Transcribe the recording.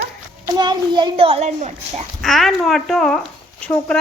અને આ real dollar not છે. આ નોટો છોકરા.